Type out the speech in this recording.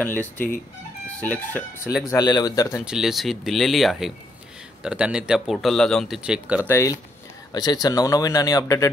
List ही select झालेल्या विद्यार्थ्यांची list ही दिलेली आहे, तर त्यांनी त्या पोर्टलला जाऊन ती चेक करता येईल. असेच नवनवीन आणि अपडेटेड.